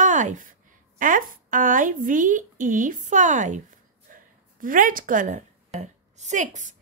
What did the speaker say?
5. F-I-V-E 5. Red color. 6.